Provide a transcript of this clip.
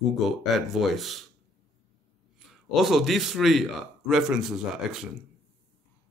Google AdVoice. Also, these three references are excellent.